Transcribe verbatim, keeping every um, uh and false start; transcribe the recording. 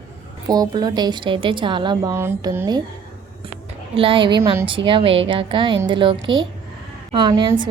పోపులో టేస్ట్ అయితే చాలా బాగుంటుంది. ఇలా ఇవి మంచిగా వేగాక ఇందులోకి ఆనియన్స్.